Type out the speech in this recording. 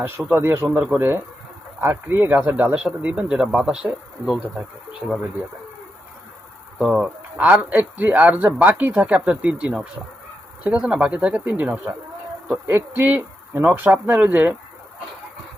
সুতা দিয়ে সুন্দর করে আঁকড়িয়ে গাছের ডালের সাথে দিবেন, যেটা বাতাসে দোলতে থাকে সেভাবে দিয়ে দেন। তো আর একটি, আর যে বাকি থাকে আপনার তিনটি নকশা, ঠিক আছে না? বাকি থাকে তিনটি নকশা। তো একটি নকশা আপনার ওই যে